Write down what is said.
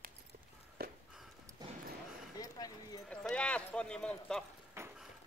Ezt a Jász Fanni mondta.